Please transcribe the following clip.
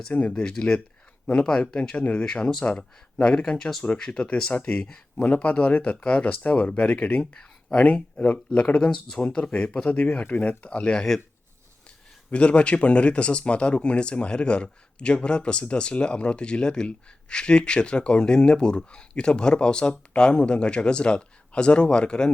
निर्देश दिलेत. मनपा आयुक्तांच्या निर्देशानुसार नागरिकांच्या सुरक्षिततेसाठी मनपाद्वारे तत्काळ रस्त्यावर बॅरिकेडिंग आणि लकडगंज झोनतर्फे पथदिवे हटविण्यात आले आहेत. विदर्भाची पंढरी तसंच माता रुक्मिणीचे माहेरघर जगभरात प्रसिद्ध असलेल्या अमरावती जिल्ह्यातील श्री क्षेत्र कौंडिन्यपूर इथं भर पावसात टाळ मृदंगाच्या गजरात हजारो वारकऱ्यांनी.